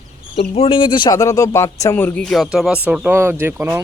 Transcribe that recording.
তো ব্রুডিং হচ্ছে সাধারণত বাচ্চা মুরগিকে অথবা ছোটো যে কোনো।